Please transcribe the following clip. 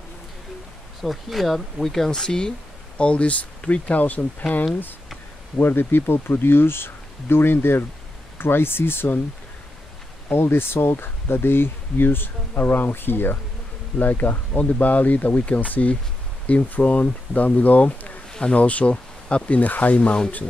So here we can see all these 3,000 pans where the people produce during their dry season all the salt that they use around here, like on the valley that we can see in front, down below, and also up in the high mountain.